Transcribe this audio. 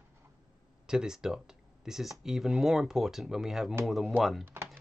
to this dot. This is even more important when we have more than one.